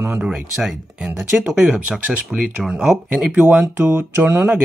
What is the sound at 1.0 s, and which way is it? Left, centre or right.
Speech, right.